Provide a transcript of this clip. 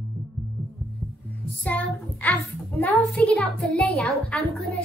So now I've figured out the layout, I'm gonna